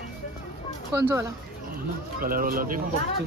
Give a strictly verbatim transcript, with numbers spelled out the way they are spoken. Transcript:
कौन सा वाला? कलर वाला देखो।